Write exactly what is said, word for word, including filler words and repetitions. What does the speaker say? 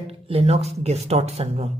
Lennox-Gastaut syndrome.